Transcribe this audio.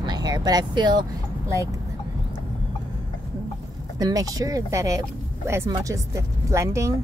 My hair, but I feel like the mixture that it, as much as the blending.